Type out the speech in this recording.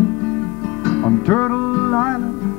On Turtle Island.